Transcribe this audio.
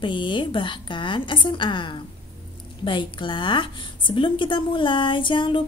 bahkan SMA. Baiklah, sebelum kita mulai, jangan lupa